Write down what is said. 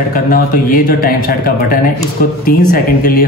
करना हो तो ये जो टाइम सेट का बटन है इसको 3 सेकंड के लिए।